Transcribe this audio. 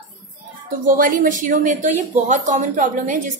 तो वो वाली मशीनों में तो ये बहुत कॉमन प्रॉब्लम है। जिस